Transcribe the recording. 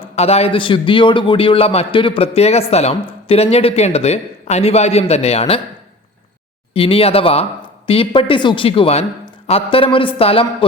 അതായത് ശുദ്ധിയോടുകൂടിയുള്ള മറ്റൊരു പ്രത്യേക സ്ഥലം തിരഞ്ഞെടുക്കേണ്ടത് അനിവാര്യം തന്നെയാണ്. ഇനി അഥവാ തീപ്പെട്ടി സൂക്ഷിക്കുവാൻ അത്തരമൊരു സ്ഥലം